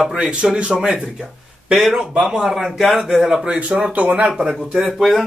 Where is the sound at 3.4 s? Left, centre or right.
Right.